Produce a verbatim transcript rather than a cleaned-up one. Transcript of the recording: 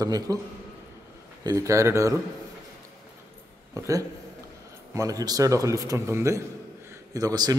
మీకు ఇది క్యారిడారు. ఓకే, మనకి ఇటు సైడ్ ఒక లిఫ్ట్ ఉంటుంది. ఇది ఒక సెమీ.